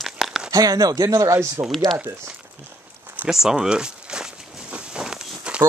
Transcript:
Hang on, no, get another icicle. We got this. I guess some of it.